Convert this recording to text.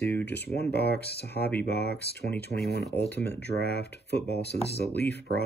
Do just one box. It's a hobby box, 2021 Ultimate Draft Football. So this is a Leaf product.